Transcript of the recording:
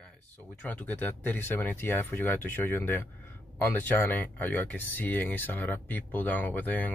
Guys, so we trying to get that 3070 Ti for you guys to show you in there on the channel. As you guys can see, and it's a lot of people down over there.